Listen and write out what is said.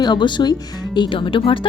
অবশ্যই এই টমেটো ভর্তা।